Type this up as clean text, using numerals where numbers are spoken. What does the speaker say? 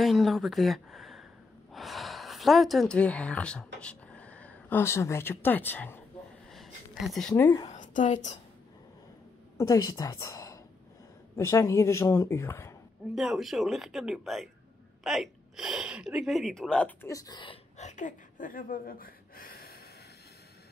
En loop ik weer fluitend weer ergens anders. Als ze een beetje op tijd zijn. Het is nu tijd. Deze tijd. We zijn hier dus al een uur. Nou, zo lig ik er nu bij. Pijn. En ik weet niet hoe laat het is. Kijk, daar hebben we.